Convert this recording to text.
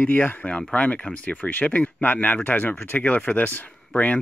Media on Prime, it comes to you free shipping. Not an advertisement particular for this brand.